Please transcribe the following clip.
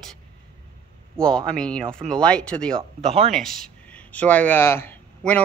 Well, I mean, you know, from the light to the harness. So I went over.